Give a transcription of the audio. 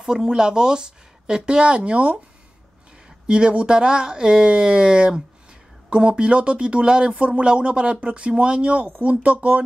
Fórmula 2 este año y debutará como piloto titular en Fórmula 1 para el próximo año junto con